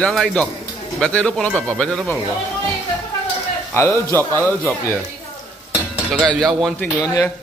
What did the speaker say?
Don't like duck. Better you don't put no pepper. Better you don't put pepper. A little drop, here. So guys, we have one thing going on here.